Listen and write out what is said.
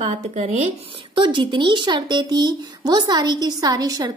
बात करें तो जितनी शर्तें थी वो सारी की सारी शर्तें।